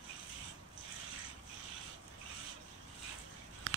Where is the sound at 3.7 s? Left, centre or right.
Right.